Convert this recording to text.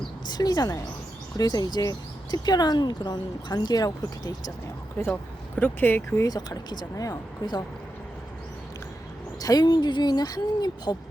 틀리잖아요. 그래서 이제 특별한 그런 관계라고 그렇게 돼 있잖아요. 그래서 그렇게 교회에서 가르치잖아요. 그래서 자유민주주의는 하느님 법.